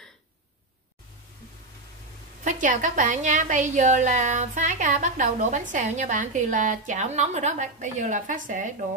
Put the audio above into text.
Phát chào các bạn nha. Bây giờ là Phát bắt đầu đổ bánh xèo nha bạn. Thì là chảo nóng rồi đó. Bây giờ là Phát sẽ đổ.